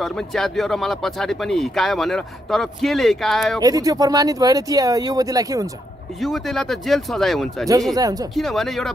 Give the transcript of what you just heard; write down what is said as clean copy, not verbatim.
पनि च्यातियो र मलाई पछाडि पनि हिर्कायो भनेर, तर केले हिर्कायो? यदि त्यो प्रमाणित भएर ती युवतीलाई के हुन्छ? युवतीलाई त जेल सजाय हुन्छ नि। जेल सजाय हुन्छ? किनभने एउटा।